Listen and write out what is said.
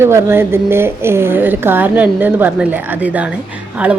പറഞ്ഞാൽ ഇതിന് ഒരു കാരണം ഉണ്ടെന്ന് പറഞ്ഞില്ലേ, അതിതാണ്. ആൾ.